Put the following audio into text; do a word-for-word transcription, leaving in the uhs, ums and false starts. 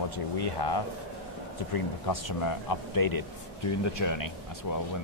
We have to bring the customer updated during the journey as well when.